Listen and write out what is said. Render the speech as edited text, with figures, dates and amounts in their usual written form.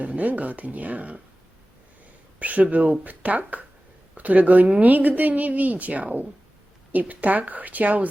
Pewnego dnia przybył ptak, którego nigdy nie widział, i ptak chciał.